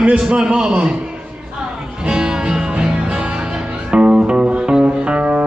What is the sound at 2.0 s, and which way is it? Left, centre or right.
Music, right.